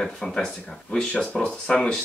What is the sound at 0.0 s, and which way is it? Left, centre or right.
Speech, centre.